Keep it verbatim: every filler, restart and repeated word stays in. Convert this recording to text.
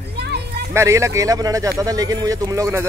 मैं रील अकेला बनाना चाहता था, लेकिन मुझे तुम लोग नजर।